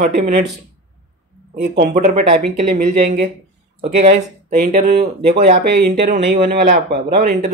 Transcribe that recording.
30 minutes ये computer पे typing के लिए मिल जाएंगे। ओके गाइस, तो इंटरव्यू देखो यहाँ पे इंटरव्यू नहीं होने वाला है आपका, बराबर। इंटरव्यू।